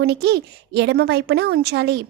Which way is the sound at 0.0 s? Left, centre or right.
Right.